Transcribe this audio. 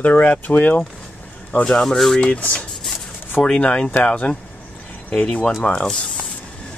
Leather wrapped wheel. Odometer reads 49,081 miles.